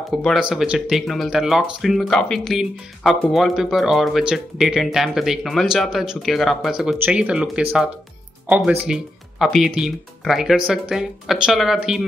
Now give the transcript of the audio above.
आपको बड़ा सा विजेट देखने को मिलता है। लॉक स्क्रीन में काफ़ी क्लीन आपको वॉलपेपर और विजेट date and time का देखने को मिल जाता है, जो कि अगर आपको ऐसा कुछ चाहिए था लुक के साथ ऑब्वियसली आप ये थीम ट्राई कर सकते हैं। अच्छा लगा थीम।